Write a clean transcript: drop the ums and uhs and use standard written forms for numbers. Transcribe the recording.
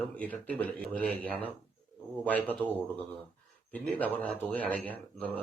ഇരട്ടി വിലയൊക്കെയാണ് വായ്പ തുക കൊടുക്കുന്നത്. പിന്നീട് അവർ ആ തുക അടയ്ക്കാൻ.